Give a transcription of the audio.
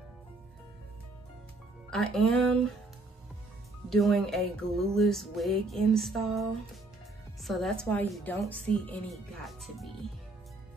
I am doing a glueless wig install, so that's why you don't see any Got2b.